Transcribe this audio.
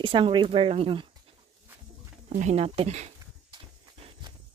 Isang river lang yung anuhin natin.